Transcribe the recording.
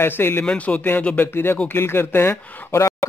ऐसे एलिमेंट्स होते हैं जो बैक्टीरिया को किल करते हैं और आपका।